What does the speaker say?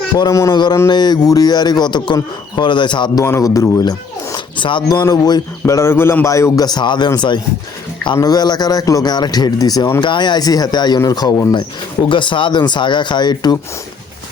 পরে মনে করেন না এই ঘুরি গাড়ি কতক্ষণ পরে যায় সাত দোয়ানো কদ্দুর বইলাম। সাত দোয়ানো বই বেড়ারে কইলাম ভাই ওগা চা দেন চাই। আনগো এলাকার এক লোকে আরে ঠেট দিছে, অনকা আই আইসি হাতে আইয়নের খবর নাই, ওগা চা দেন, সাগা খাই একটু।